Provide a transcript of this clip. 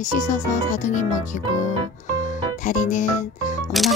씻어서 사둥이 먹이고 다리는 엄마.